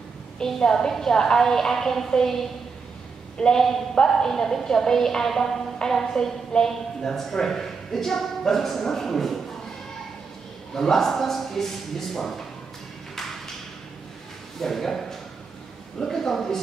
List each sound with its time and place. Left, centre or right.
0.4 s a man's voice: centre
4.1 s speech: centre
10.7 s speech: centre
14.6 s speech: centre